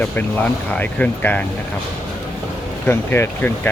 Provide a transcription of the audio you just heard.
จะเป็นร้านขายเครื่องแกงนะครับ เครื่องเทศเครื่องแก